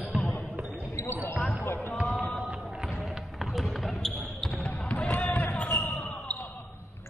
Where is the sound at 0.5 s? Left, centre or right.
Right.